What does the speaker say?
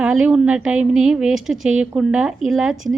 ఖాళీ ఉన్న టైంని వేస్ట్ చేయకుండా ఇలా చిన్న.